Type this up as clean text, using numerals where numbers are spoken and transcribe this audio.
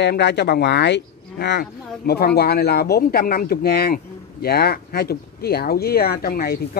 Em ra cho bà ngoại ha. Một phần quà này là 450 ngàn. Dạ, 20 kg gạo với trong này thì có.